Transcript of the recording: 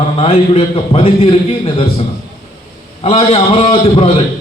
మన నాయకుడి యొక్క పనితీరుకి నిదర్శనం. అలాగే అమరావతి ప్రాజెక్ట్.